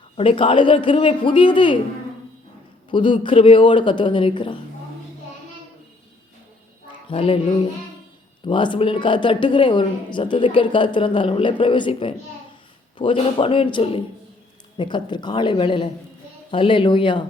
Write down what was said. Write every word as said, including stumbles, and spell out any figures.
அவருடைய காலைதோறும் கிருபை புதியது. புது கிருபையோடு கர்த்தர் வந்து நிற்கிறார். அல்லேலூயா. வாசலில் கதவை தட்டுகிறேன், ஒரு சத்தத்தை கேட்டு கதவு திறந்தாலும் உள்ளே பிரவேசிப்பேன், போஜனம் பண்ணுவேன்னு சொல்லி இந்த கர்த்தர் காலை வேளையில் அல்லேலூயா.